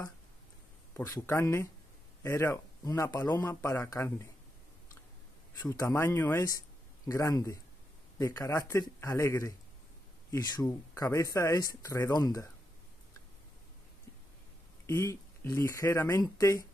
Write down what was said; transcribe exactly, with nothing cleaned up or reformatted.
Por su carne, era una paloma para carne. Su tamaño es grande, de carácter alegre, y su cabeza es redonda y ligeramente.